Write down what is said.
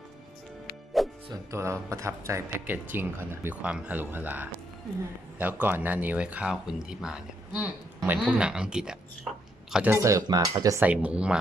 ส่วนตัวเราประทับใจ packaging เขานะ มีความฮารุฮารา แล้วก่อนหน้านี้ไว้ข้าวคุณที่มาเนี่ย เหมือนพวกหนังอังกฤษอ่ะ เขาจะเสิร์ฟมาเขาจะใส่มุ้งมา